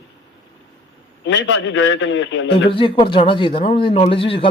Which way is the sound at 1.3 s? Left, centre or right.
Left.